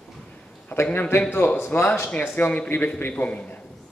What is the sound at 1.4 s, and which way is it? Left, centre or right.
Speech, left.